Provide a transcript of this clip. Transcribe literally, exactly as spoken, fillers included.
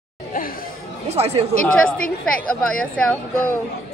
That's what I say also. Interesting fact about yourself, go.